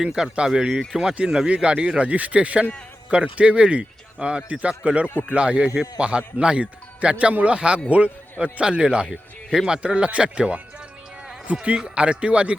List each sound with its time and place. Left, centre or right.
0.0 s a man's voice: centre
9.0 s speech: centre
9.6 s speech: centre
11.5 s speech: right